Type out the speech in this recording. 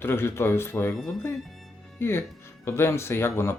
3-літровий слоїк води і подивимося, як вона.